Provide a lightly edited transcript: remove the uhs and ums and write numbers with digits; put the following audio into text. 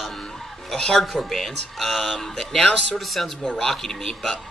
A hardcore band that now sort of sounds more rocky to me, but